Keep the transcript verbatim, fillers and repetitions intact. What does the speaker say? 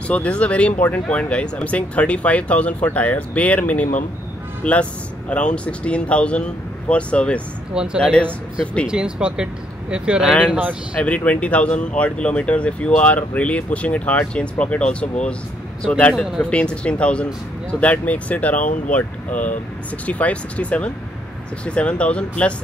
So this is a very important point, guys. I'm saying thirty-five thousand for tires, bare minimum, plus around sixteen thousand for service. Once that is fifty. Chain sprocket, if you're riding harsh. Every twenty thousand odd kilometers, if you are really pushing it hard, chain sprocket also goes. So that fifteen, sixteen thousand. Yeah. So that makes it around what, uh, sixty-five, sixty-seven, sixty-seven thousand plus.